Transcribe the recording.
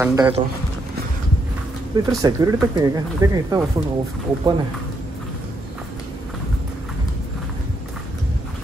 ठंडा है तो इधर सिक्योरिटी तक नहीं है क्या? देखो इतना ओपन है।